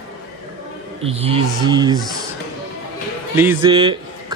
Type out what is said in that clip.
Yeezys. Lizzie.